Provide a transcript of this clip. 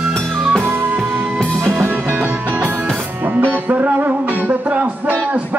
Cuando encerrado detrás del espejo.